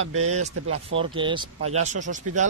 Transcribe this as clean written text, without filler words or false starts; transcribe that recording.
Ve este plat fort que és Pallassos Hospital.